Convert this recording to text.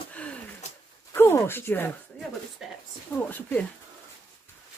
Of course, Joe. Yeah, but the steps. Oh, what's up here?